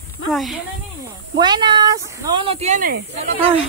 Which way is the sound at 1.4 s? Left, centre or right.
Centre.